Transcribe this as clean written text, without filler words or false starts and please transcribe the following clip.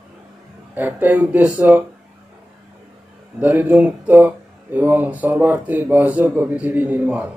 একটাই উদ্দেশ্য, দারিদ্র্যমুক্ত এবং সর্বার্থে বাসযোগ্য পৃথিবী নির্মাণ।